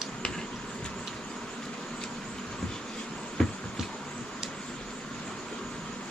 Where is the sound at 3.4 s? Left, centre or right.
Centre.